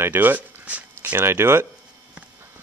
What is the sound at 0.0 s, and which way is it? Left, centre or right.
Speech, right.